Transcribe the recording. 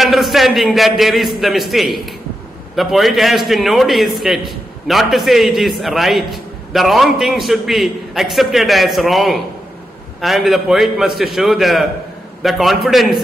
Understanding that there is the mistake. The poet has to nod his head, not to say it is right. The wrong thing should be accepted as wrong. And the poet must show the confidence.